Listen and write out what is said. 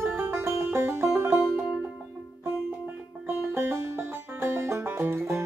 (no speech)